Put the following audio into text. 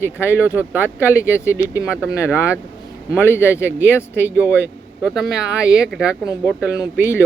ખાઈ લો છો, તાત્કાલિક એસિડિટીમાં તમને રાહત મળી જાય છે. ગેસ થઈ ગયો હોય તો તમે આ એક ઢાંકણું બોટલનું પી લો.